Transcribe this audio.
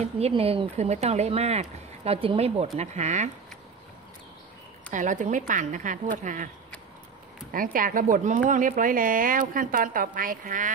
นิดนึงคือไม่ต้องเละมาก เราจึงไม่บดนะคะ เราจึงไม่ปั่นนะคะ โทษค่ะ หลังจากเราบดมะม่วงเรียบร้อยแล้ว ขั้นตอนต่อไปค่ะ